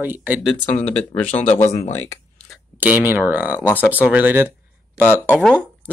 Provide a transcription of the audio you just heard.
I did something a bit original that wasn't like gaming or Lost Episode related. But overall,